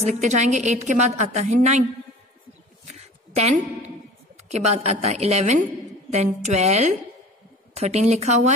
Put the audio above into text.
लिखते जाएंगे। 8 के बाद आता है 9, 10 के बाद आता है 11, then 12, 13 लिखा हुआ।